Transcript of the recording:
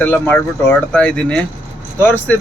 ಎಲ್ಲ ಮಾಡಿಬಿಟ್ಟು ಹೊರಡ್ತಾ ಇದ್ದೀನಿ, ತೋರಿಸ್ತೀನಿ.